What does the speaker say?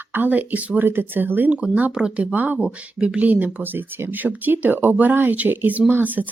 але і створити цеглинку на противагу біблійним позиціям, щоб діти, обираючи із маси.